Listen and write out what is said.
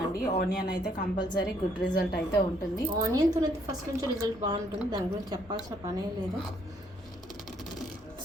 అండి. ఆనియన్ అయితే compulsory good result అయితే ఉంటుంది. ఆనియన్తో అయితే ఫస్ట్ నుంచి రిజల్ట్ బాగుంటుంది, దాని గురించి చెప్పాల్సిన పనే లేదు.